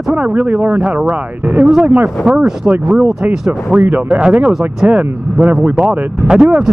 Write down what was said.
That's when I really learned how to ride. It was like my first like real taste of freedom. I think I was like 10 whenever we bought it. I do have to